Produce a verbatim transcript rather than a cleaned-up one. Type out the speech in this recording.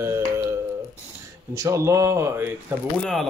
ان شاء الله تتابعونا على.